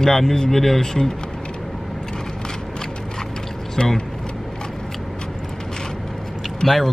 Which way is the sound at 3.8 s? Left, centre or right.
Left.